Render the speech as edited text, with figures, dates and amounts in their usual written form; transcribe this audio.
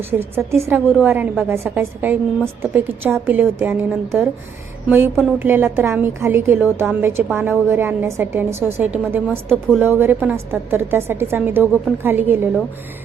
मार्गशीर्षचा तिसरा गुरुवार आणि बघा, सकाळी सकाळी मी मस्तपैकी चहा पिले होते आणि नंतर मयू पण उठलेला, तर आम्ही खाली गेलो होतो आंब्याचे पानं वगैरे आणण्यासाठी. आणि सोसायटीमध्ये मस्त फुलं वगैरे पण असतात, तर त्यासाठीच आम्ही दोघं पण खाली गेलेलो.